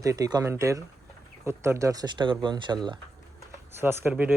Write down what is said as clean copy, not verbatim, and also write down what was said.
প্রতিটি কমেন্টের উত্তর দেওয়ার চেষ্টা করবো ইনশাল্লাহ। সো আজকের ভিডিও।